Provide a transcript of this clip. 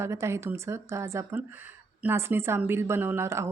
स्वागत आहे तुमचं. तर आज आपण नाचणीचा आंबील बनवणार आहोत.